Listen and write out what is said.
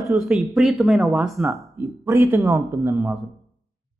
చూస్తే విపరీతమైన వాసన విపరీతంగా ఉంటుందన్నమాట.